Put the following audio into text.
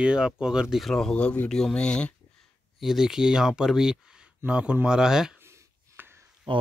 ये आपको अगर दिख रहा होगा वीडियो में, ये देखिए यहाँ पर भी नाखून मारा है।